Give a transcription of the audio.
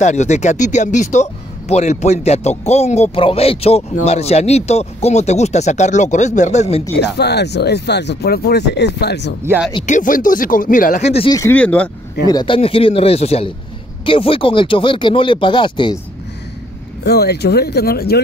De que a ti te han visto por el puente Atocongo, Provecho, no. Marcianito, ¿cómo te gusta sacar locro? ¿Es verdad, es mentira? Es falso, es falso, por es falso. Ya, ¿y qué fue entonces con...? Mira, la gente sigue escribiendo, ¿ah? Ya. Mira, están escribiendo en redes sociales. ¿Qué fue con el chofer que no le pagaste? No, el chofer que no... Yo